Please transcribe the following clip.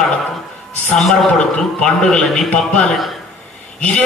సంబరపడుతూ పండుగలని పబ్బాలని ఇదే.